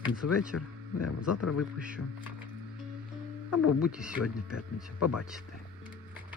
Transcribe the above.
Вечір. Я завтра випущу. Або будь і сьогодні, в п'ятницю. Побачите.